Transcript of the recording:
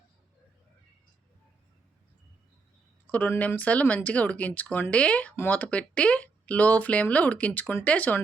ఒక 2 నిమిషాలు మంచిగా ఉడికించుకోండి. మూత పెట్టి లో ఫ్లేమ్లో ఉడికించుకుంటే చూడండి.